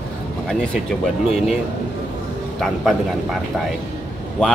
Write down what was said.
Makanya saya coba dulu ini tanpa dengan partai.